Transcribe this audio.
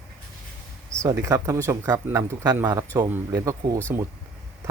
สวัสดีครับท่านผู้ชมครับนำทุกท่านมารับชมเหรียญพระครูสมุทร